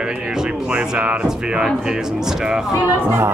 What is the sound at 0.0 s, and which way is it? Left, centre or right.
Music, centre.